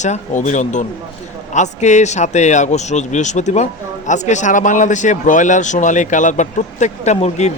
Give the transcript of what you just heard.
অভিনন্দন। আজকে 7 আগস্ট রোজ বৃহস্পতিবার। আজকে সারা বাংলাদেশে ব্রয়লার, সোনালি, কালার বা প্রত্যেকটা মুরগির।